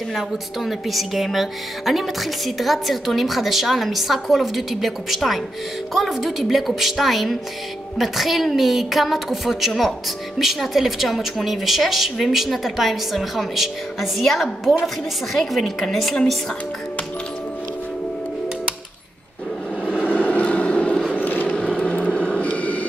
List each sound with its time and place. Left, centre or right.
0.1 s speech: centre
15.3 s speech: centre
19.8 s vehicle: left
21.2 s vehicle: left
21.5 s a sound: left